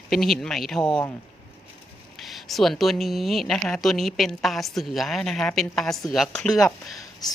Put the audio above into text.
เป็นหินไหมทอง ส่วนตัวนี้นะคะ ตัวนี้เป็นตาเสือนะคะ เป็นตาเสือเคลือบ